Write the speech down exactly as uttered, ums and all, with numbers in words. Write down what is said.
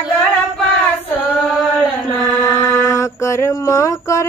ગળપાસળના. કર્મ કર.